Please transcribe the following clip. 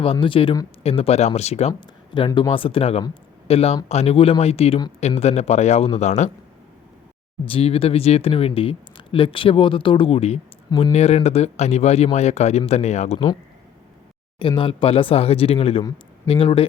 വന്നുചേരും എന്ന് പരാമർശിക്കാം. 2 മാസത്തിനകം എല്ലാം അനുകൂലമായി തീരും എന്ന് തന്നെ പറയാവുന്നതാണ്. ജീവിത വിജയത്തിനു വേണ്ടി ലക്ഷ്യബോധത്തോടുകൂടി മുന്നേറേണ്ടത് അനിവാര്യമായ കാര്യം തന്നെയാകുന്നു. എന്നാൽ പല സാഹചര്യങ്ങളിലും നിങ്ങളുടെ